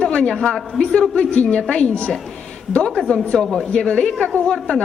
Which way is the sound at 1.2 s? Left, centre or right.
Left.